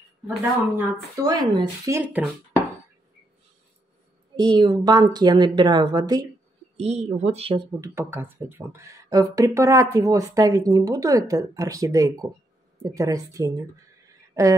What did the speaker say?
Вода у меня отстоянная с фильтром. И в банке я набираю воды. И вот сейчас буду показывать вам. В препарат его ставить не буду, это орхидейку, это растение.